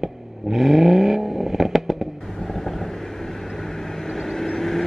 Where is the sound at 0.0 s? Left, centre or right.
Centre.